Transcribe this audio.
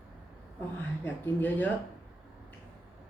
โอ้ยอยากกินเยอะๆ